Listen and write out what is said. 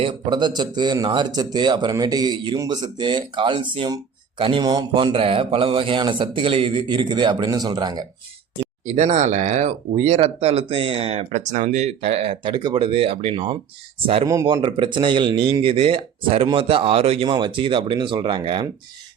புரதச்சத்து, நார்ச்சத்து, அப்புறமேட்டு இரும்பு சத்து, கால்சியம், கனிமம் போன்ற பல வகையான சத்துக்கள் இது இருக்குது அப்படின்னு சொல்கிறாங்க. இதனால் உயர் ரத்த அழுத்தம் பிரச்சனை வந்து தடுக்கப்படுது அப்படின்னும், சருமம் போன்ற பிரச்சனைகள் நீங்குது, சருமத்தை ஆரோக்கியமாக வச்சுக்குது அப்படின்னு சொல்கிறாங்க.